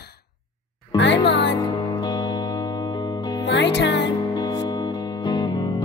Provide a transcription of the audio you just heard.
I'm on my time.